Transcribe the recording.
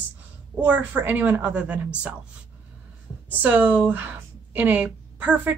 or for anyone other than himself. So, in a perfect